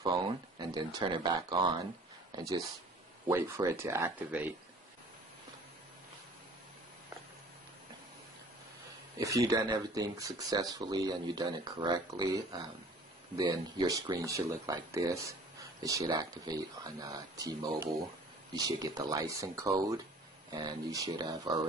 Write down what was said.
Phone and then turn it back on and just wait for it to activate. If you've done everything successfully and you've done it correctly, then your screen should look like this. It should activate on T-Mobile. You should get the license code, and you should have already.